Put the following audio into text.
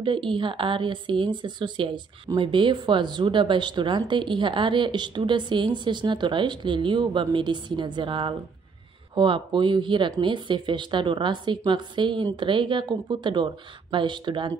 Iha área siénsias sosiais, maibé fó ajuda ba estudante iha área estuda siénsias naturais, liuliu ba medisina jerál. Ho apoiu hirak ne'e, Xefe Estadu rasik mak sei entrega komputadór ba estudante.